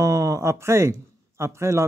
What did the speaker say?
Après la